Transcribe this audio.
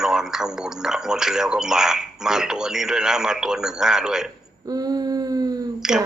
นอนข้างบนนะงวดที่แล้วก็มาตัวนี้ด้วยนะ มาตัว15ด้วย อืมจ้ะ